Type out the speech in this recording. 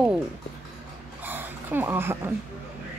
Come on.